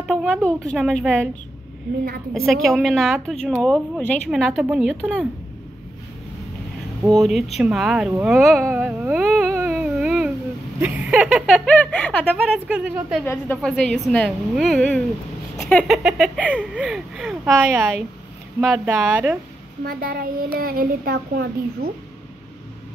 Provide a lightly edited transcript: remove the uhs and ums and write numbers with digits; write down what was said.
Estão adultos, né? Mais velhos. Minato de Esse aqui é o Minato de novo. Gente, o Minato é bonito, né? O Orochimaru. Até parece que vocês vão ter medo de eu fazer isso, né? Ai, ai. Madara. Madara, ele tá com a Biju.